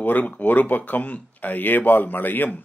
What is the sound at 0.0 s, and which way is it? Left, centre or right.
A man's voice, left.